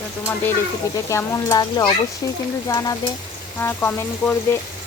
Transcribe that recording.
তো তোমাদের রেসিপিটা কেমন লাগলে অবশ্যই কিন্তু জানাবে, কমেন্ট করবে।